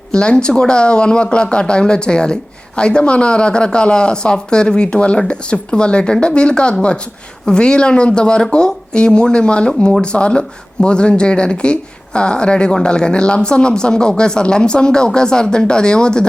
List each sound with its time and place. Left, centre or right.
0.1 s speech: centre